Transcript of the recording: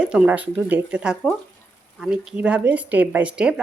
তোমরা শুধু দেখতে থাকো আমি কিভাবে step by step.